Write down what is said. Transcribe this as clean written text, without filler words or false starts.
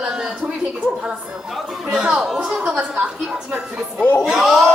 종이 비행기 지금 받았어요. 그래서 오시는 동안 제가 악기 정말 부르겠습니다.